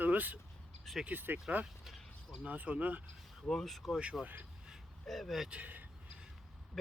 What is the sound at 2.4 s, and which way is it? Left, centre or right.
Speech, right.